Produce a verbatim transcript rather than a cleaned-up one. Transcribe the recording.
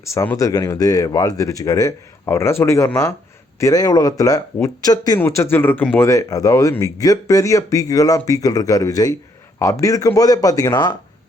சமுத்திரகனி வந்து வாழ்த்து தெரிவிச்சுக்காரு. அவர் என்ன சொல்லிக்காருன்னா, திரையுலகத்தில் உச்சத்தின் உச்சத்தில் இருக்கும்போதே, அதாவது மிகப்பெரிய பீக்குகள்லாம் பீக்கில் இருக்கார் விஜய். அப்படி இருக்கும்போதே பார்த்தீங்கன்னா.